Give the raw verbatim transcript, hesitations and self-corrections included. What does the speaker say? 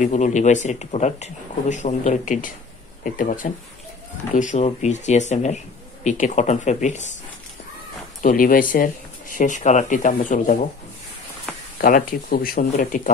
এগুলো লিভাইসের একটি প্রোডাক্ট, খুবই সুন্দর একটি দেখতে পাচ্ছেন, দুশো বিশ জিএসএম এর পিকে কটন ফেব্রিক্স। তো লিভাইসের শেষ কালারটিতে আমরা চলে যাব। কালারটি খুবই সুন্দর একটি।